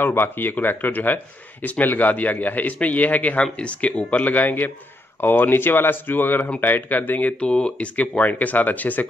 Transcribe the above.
और बाकी ये कनेक्टर जो है इसमें लगा दिया गया है। इसमें यह है कि हम इसके ऊपर लगाएंगे और नीचे वाला स्क्रू अगर हम टाइट कर देंगे तो इसके पॉइंट के साथ अच्छे से।